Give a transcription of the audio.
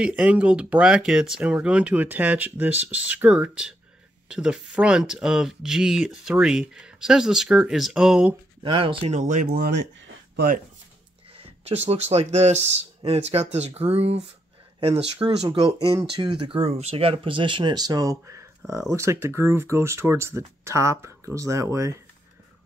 Angled brackets, and we're going to attach this skirt to the front of G3. It says the skirt is O. I don't see no label on it, but it just looks like this, and it's got this groove, and the screws will go into the groove. So you got to position it so it looks like the groove goes towards the top, goes that way.